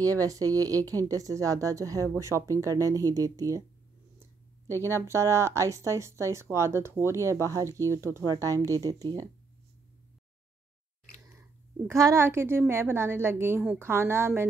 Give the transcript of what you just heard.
ये वैसे ये 1 घंटे से ज़्यादा जो है वो शॉपिंग करने नहीं देती है, लेकिन अब ज़रा आहिस्ता आहिस्ता इसको आदत हो रही है बाहर की, तो थोड़ा टाइम दे देती है। घर आके जी मैं बनाने लग गई हूँ खाना। मैंने।